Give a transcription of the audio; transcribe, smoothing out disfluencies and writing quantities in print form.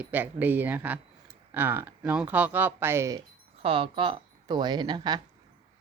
แปลกดีนะคะ น้องเขาก็ไปคอก็สวยนะคะ